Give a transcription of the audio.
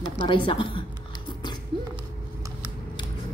Naparais ako.